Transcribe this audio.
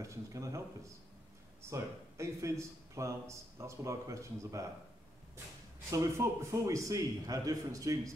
Question's going to help us. So, aphids, plants, that's what our question's about. So before we see how different students